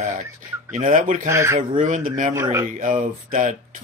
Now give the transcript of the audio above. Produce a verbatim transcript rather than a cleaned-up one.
You know, that would kind of have ruined the memory of that.